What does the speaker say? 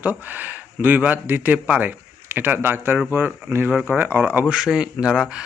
দুইবার দিতে পারে। এটা ডাক্তারের উপর নির্ভর করে। আর অবশ্যই যারা